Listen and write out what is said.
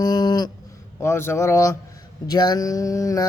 Wow জবর জান্নাত।